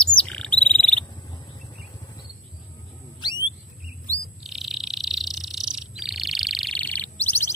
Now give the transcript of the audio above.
(no speech)